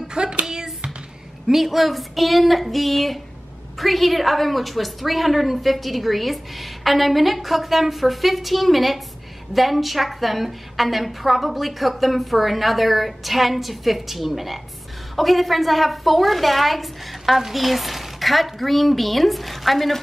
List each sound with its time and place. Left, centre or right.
0.1 s hands: right
1.5 s a woman's voice: centre